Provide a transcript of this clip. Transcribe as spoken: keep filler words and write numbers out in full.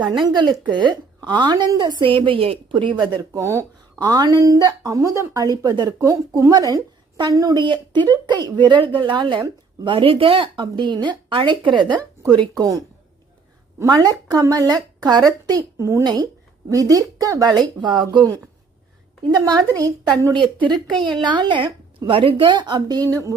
கணங்களுக்கு ஆனந்த சேவையை புரிவதற்கும் ஆனந்த அமுதம் அளிப்பதற்கும் குமரன் தன்னுடைய திருக்கை விரல்களால வருக அப்படின்னு அழைக்கிறத குறிக்கும். மலர்கமல கரத்தி முனை விதிர்க்க வளைவாகும். இந்த மாதிரி தன்னுடைய திருக்கையலால வருக அப்படின்னு.